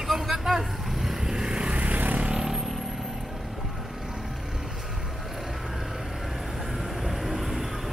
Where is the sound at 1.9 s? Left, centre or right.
Right.